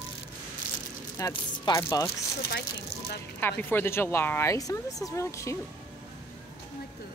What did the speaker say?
That's $5. For biking. Happy 4th of July. Some of this is really cute. I like the